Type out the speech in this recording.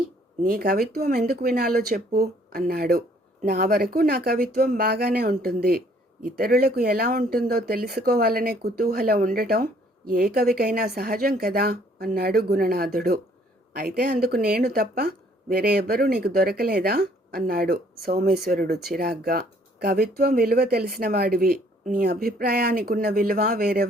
నీ కవిత్వం ఎందుకు వినాలో చెప్పు అన్నాడు. నా వరకు నా కవిత్వం బాగానే ఉంటుంది. ఇతరులకు ఎలా ఉంటుందో తెలుసుకోవాలనే కుతూహలం ఉండటం ఏ కవికైనా సహజం కదా అన్నాడు గుణనాథుడు. అయితే అందుకు నేను తప్ప వేరే ఎవ్వరూ నీకు దొరకలేదా అన్నాడు సోమేశ్వరుడు చిరాగ్గా. కవిత్వం విలువ తెలిసిన వాడివి, నీ అభిప్రాయానికున్న విలువ వేరే.